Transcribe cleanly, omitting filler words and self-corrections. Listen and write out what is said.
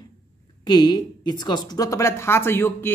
के equals to, र तपाईँलाई थाहा छ यो के।